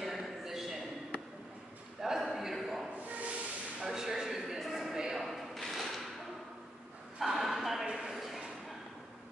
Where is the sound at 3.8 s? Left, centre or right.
Centre.